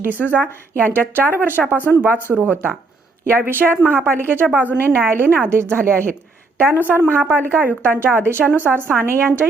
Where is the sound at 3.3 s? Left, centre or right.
Right.